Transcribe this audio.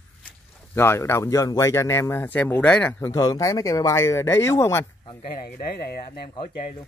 Rồi bắt đầu mình vô mình quay cho anh em xem bộ đế nè. Thường thường em thấy mấy cây bay bay đế yếu không anh? Còn cây này đế này anh em khỏi chê luôn.